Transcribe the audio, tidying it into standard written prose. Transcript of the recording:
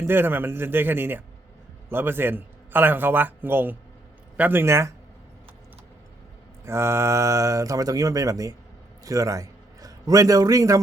Render ทำไมมัน render แค่นี้เนี่ย100%อะไรของเขาวะ งง แป๊บหนึ่งนะทำไมตรงนี้มันเป็นแบบนี้ คืออะไร rendering ทำ